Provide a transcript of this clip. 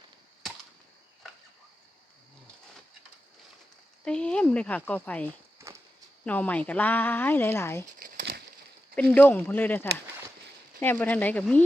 เต็มเลยค่ะกอไผ่ หน่อใหม่ก็หลายหลายๆเป็นดงพุ่นเลยเด้อค่ะ แนมไปทางใดก็มี